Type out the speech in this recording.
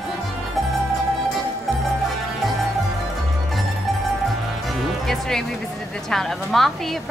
Yesterday we visited the town of Amalfi.